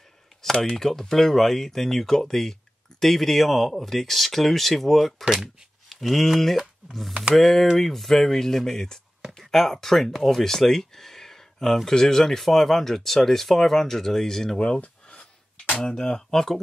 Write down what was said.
So you got the Blu-ray, then you got the DVD-R of the exclusive workprint. Very, very limited. Out of print, obviously, because it was only 500. So there's 500 of these in the world. And I've got